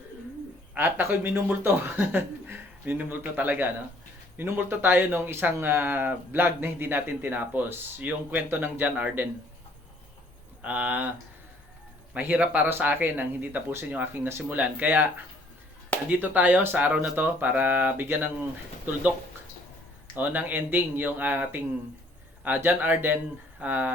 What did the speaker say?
At ako'y minumulto. Minumulto talaga, no? Minumulto tayo nung isang vlog na hindi natin tinapos. Yung kwento ng John Arden. Mahirap para sa akin ang hindi tapusin yung aking nasimulan. Kaya andito tayo sa araw na to para bigyan ng tuldok o ng ending yung ating John Arden.